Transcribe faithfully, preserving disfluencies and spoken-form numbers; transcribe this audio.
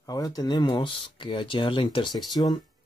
Ahora tenemos que hallar la intersección.